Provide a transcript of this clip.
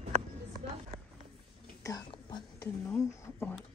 Так, пантенол. Ой.